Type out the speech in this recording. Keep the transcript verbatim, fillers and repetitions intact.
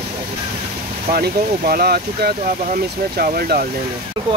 पानी को उबाला आ चुका है, तो अब हम इसमें चावल डाल देंगे। को।